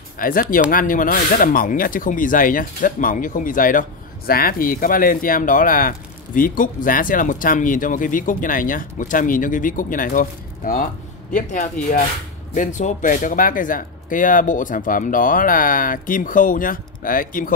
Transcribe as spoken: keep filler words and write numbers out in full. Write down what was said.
Đấy, rất nhiều ngăn nhưng mà nó rất là mỏng nhá, chứ không bị dày nhá, rất mỏng chứ không bị dày đâu. Giá thì các bác lên cho em đó là ví cúc, giá sẽ là một trăm nghìn cho một cái ví cúc như này nhá, một trăm nghìn cho cái ví cúc như này thôi. Đó. Tiếp theo thì bên shop về cho các bác cái dạng cái bộ sản phẩm đó là kim khâu nhá. Đấy, kim khâu.